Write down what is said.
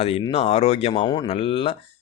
அது இன்னும் ஆரோக்கியமாகவும் நல்லா.